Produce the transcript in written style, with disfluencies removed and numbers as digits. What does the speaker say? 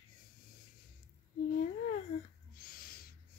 Yeah.